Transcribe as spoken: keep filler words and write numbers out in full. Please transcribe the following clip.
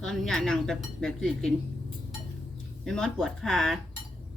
ตอนนี้นั่งแบบแบบสิกิน ไม่มอนปวดขา